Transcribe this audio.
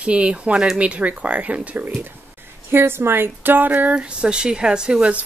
He wanted me to require him to read. Here's my daughter. So she has Who Was